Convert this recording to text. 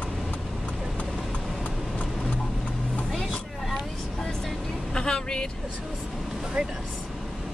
Are you sure our school is down there? Uh-huh, Reed. The school's behind us.